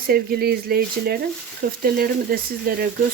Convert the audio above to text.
Sevgili izleyicilerim, köftelerimi de sizlere göstereyim.